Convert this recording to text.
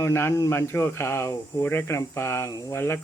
นั้นมันชั่วคราว ภูเล็กลำปาง วันละ